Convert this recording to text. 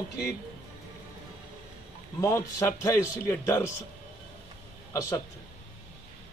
क्योंकि मौत सत्य है, इसलिए डर असत्य है।